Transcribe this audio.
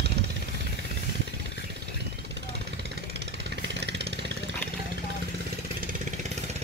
(no speech)